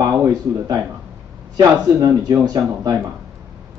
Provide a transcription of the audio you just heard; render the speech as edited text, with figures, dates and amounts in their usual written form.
8位数的代码，下次呢你就用相同代码。